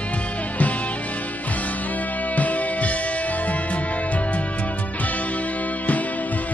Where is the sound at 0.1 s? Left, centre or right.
Left.